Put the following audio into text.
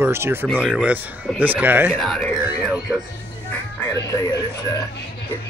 Course, you're familiar with this guy. Get out of here, you know, because I gotta tell you, this.